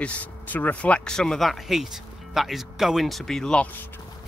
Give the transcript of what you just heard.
is to reflect some of that heat that is going to be lost.